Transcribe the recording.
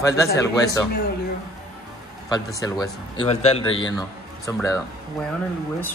Falta hacia el hueso. Falta hacia el hueso. Y falta el relleno, el sombreado. Weón, el hueso.